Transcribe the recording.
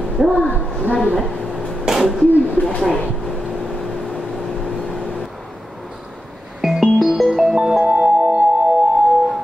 ドアが閉まります。ご注意ください。